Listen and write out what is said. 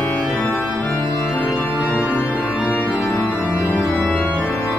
(no speech)